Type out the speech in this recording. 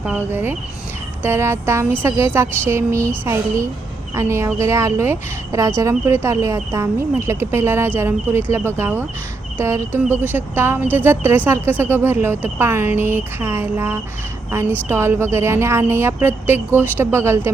वगैरे. तर आता आम्ही सगळेच अक्षय, मी, सायली, अनया वगैरे आलो आहे, राजारामपुरीत आलो आहे. आता आम्ही म्हटलं की पहिला राजारामपुरीतलं बघावं. तर तुम्ही बघू शकता, म्हणजे जत्रेसारखं सगळं भरलं होतं, पाळणे, खायला आणि स्टॉल वगैरे. आणि अनया प्रत्येक गोष्ट बघलते.